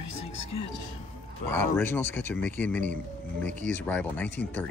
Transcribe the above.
Sketch. Wow, original sketch of Mickey and Minnie, Mickey's rival, 1930.